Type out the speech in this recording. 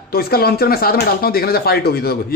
तो इसका लॉन्चर मैं साथ में डालता हूँ, देखना जब फाइट होगी तो।